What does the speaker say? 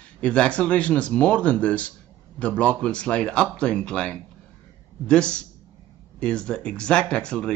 If the acceleration is more than this, the block will slide up the incline. This is the exact acceleration.